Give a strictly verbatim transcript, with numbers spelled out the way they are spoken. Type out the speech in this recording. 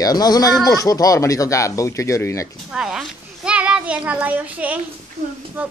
Na, az meg most volt harmadik a gátba, úgyhogy örülj neki. Várjál. Ne, lehet, hogy ez a Lajosé.